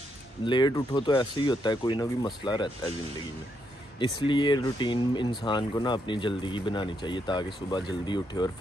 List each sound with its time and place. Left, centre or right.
0.5 s speech: centre
4.0 s speech: centre